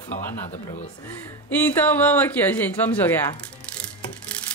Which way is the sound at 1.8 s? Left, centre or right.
Centre.